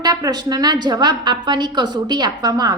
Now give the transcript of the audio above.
પ્રશ્નના જવાબ આપવાની કસોટી આપવામાં આવે.